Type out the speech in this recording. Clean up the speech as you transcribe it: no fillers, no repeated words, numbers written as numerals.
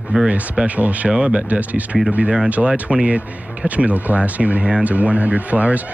Very special show. I bet Dusty Street will be there on July 28th. Catch Middle Class Human Hands and 100 Flowers.